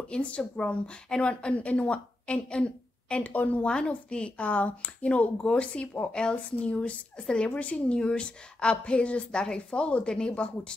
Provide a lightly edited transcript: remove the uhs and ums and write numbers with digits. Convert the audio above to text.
Instagram, and on one of the gossip or else news, celebrity news pages that I follow, the Neighborhood.